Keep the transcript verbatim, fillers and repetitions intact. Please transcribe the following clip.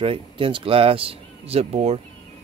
Right, dense glass, zip board.